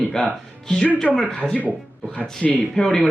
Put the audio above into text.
그러니까 기준점을 가지고 또 같이 페어링을.